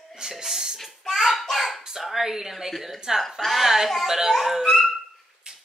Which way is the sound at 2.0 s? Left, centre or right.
Centre.